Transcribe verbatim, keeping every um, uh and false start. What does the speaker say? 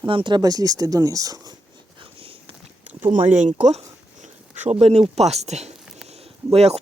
Нам треба злізти донизу. Помаленько, щоб не впасти. Бо як